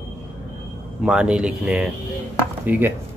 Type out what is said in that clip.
मानी लिखने हैं, ठीक है।